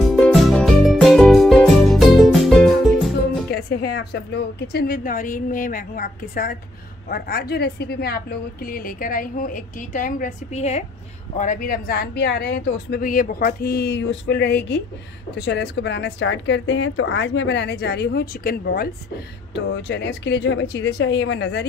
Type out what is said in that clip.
कैसे हैं आप सब लोग? किचन विद नौरीन में मैं हूं आपके साथ। और आज जो रेसिपी मैं आप लोगों के लिए लेकर आई हूं एक T time recipe है और अभी रमज़ान भी आ रहे हैं तो उसमें भी ये बहुत ही यूज़फुल रहेगी। तो चलो इसको बनाना स्टार्ट करते हैं। तो आज मैं बनाने जा रही हूँ चिकन बॉल्स। तो चलें उसके लिए जो हमें चीज़ें चाहिए वो नज़र।